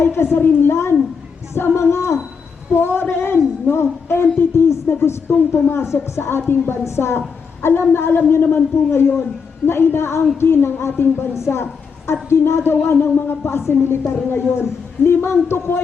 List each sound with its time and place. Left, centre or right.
0.0 s speech: left
2.7 s a woman's voice: left
5.4 s a woman's voice: left
5.7 s a woman's voice: left
10.4 s speech: left
11.3 s a sound: left
12.3 s a woman's voice: left